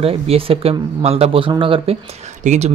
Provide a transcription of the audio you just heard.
रहा है BSF के मालदा वैष्णवनगर पे। लेकिन जो